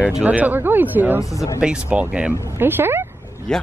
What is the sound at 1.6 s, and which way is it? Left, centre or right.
Speech, centre.